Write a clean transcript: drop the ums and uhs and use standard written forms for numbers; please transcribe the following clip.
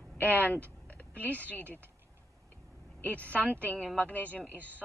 And please read it. It's something, magnesium is.